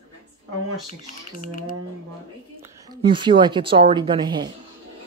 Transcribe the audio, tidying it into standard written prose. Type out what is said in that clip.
I want to say strong, but you feel like it's already gonna hit.